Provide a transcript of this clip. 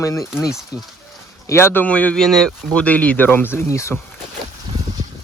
Низький. Я думаю, він і буде лідером з Венісу.